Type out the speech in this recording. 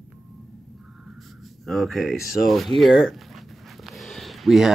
Okay, so here we have